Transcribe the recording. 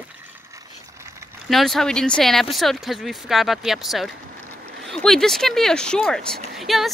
Notice how we didn't say an episode? Because we forgot about the episode. Wait, this can be a short. Yeah, let's.